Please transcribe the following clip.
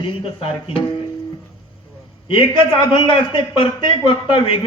Link सारखी नसते. एकच अभंग असते, प्रत्येक वक्ता वेगवेगळा.